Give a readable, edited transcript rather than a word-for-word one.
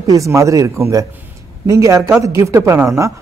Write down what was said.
Piece மாதிரி இருக்குங்க. நீங்கள் யாருக்காவது கிஃப்ட் பண்ணணும்னா.